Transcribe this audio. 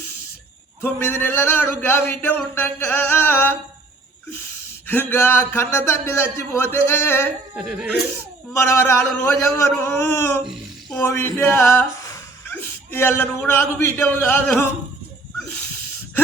9 నెలల నాడు గా బిడ్డ ఉండంగా గా కన్న తండ్రి చచ్చిపోతే మనవరాలు రోజవ్వను, ఓ బిడ్డ, ఎల్ల నువ్వు నాకు బిడ్డవు కాదు.